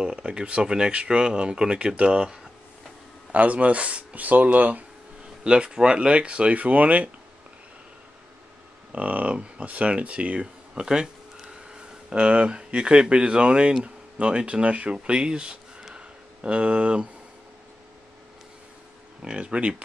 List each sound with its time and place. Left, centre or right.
0.0 s speech: centre
5.4 s speech: centre
8.9 s speech: right
10.4 s speech: centre
19.2 s speech: right